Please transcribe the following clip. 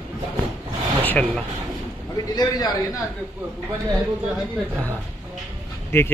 माशाल्लाह। अभी डिलीवरी जा रही है ना कुर्बानी। हाँ, देखिए।